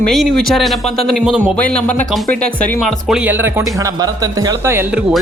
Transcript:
Main ವಿಚಾರ ಏನಪ್ಪಾ ಅಂತಂದ್ರೆ, ನಿಮ್ಮೊಂದು ಮೊಬೈಲ್ ನಂಬರ್ನ ಕಂಪ್ಲೀಟ್ ಆಗಿ ಸರಿ ಮಾಡಿಸ್ಕೊಳ್ಳಿ, ಎಲ್ಲರ ಅಕೌಂಟಿಗೆ ಹಣ ಬರುತ್ತೆ ಅಂತ ಹೇಳ್ತಾ ಎಲ್ರಿಗೂ.